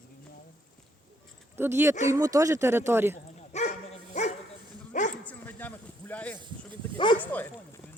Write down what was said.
Тут є йому теж територія. Він розуміє, що він цілими днями тут гуляє, що він такий не стоїть.